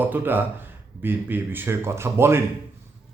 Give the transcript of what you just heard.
অতটা বিএনপি এ বিষয়ে কথা বলেনি।